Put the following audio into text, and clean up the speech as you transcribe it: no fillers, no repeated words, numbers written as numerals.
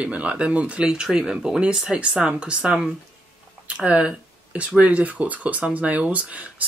Like their monthly treatment, but we need to take Sam because Sam, it's really difficult to cut Sam's nails.